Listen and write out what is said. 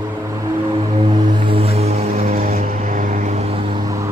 (no speech)